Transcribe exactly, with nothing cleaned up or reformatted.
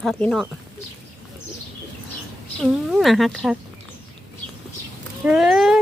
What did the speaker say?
ค่ะพี่น้อง อืมน่าฮักคัก เฮ้ย